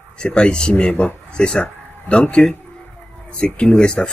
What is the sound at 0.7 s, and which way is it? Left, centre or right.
Speech, left.